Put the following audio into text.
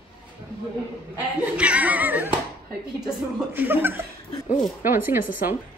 U N. Hope he doesn't watch that. Oh, go on, sing us a song.